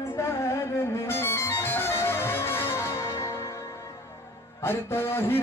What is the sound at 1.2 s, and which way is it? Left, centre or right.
Music, left.